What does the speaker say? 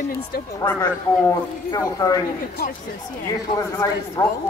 Progress board still showing useful information brought.